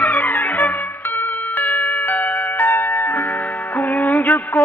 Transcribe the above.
குஞ்சு.